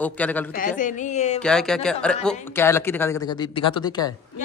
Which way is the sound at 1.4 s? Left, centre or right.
Centre.